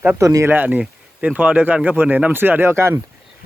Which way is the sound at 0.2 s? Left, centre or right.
Right.